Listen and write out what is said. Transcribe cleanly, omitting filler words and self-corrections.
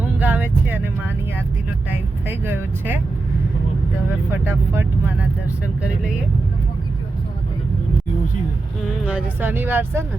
ઊંઘ આવે છે અને માની આરતીનો ટાઈમ થઈ ગયો છે, તો હવે ફટાફટ માના દર્શન કરી લઈએ. આજે શનિવાર છે ને.